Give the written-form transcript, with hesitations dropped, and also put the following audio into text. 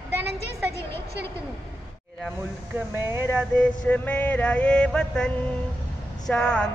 ധനഞ്ജയ് സജീവിനെ ക്ഷണിക്കുന്നു. मेरा मुल्क मेरा देश मेरा ये वतन, शान।